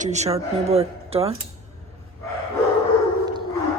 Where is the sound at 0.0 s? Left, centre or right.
Right.